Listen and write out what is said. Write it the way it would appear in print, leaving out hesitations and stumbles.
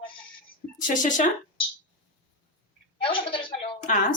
Що, що, що? Я вже буду розмальовувати. А,